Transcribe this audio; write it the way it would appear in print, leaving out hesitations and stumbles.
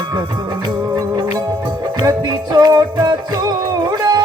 గతులు ప్రతి చోట చూడ.